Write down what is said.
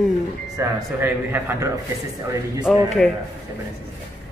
So here we have hundred of cases already used the CyberKnife system.